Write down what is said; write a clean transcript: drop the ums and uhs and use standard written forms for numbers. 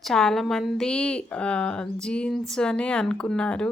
చాలామంది జీన్స్ అని అనుకున్నారు.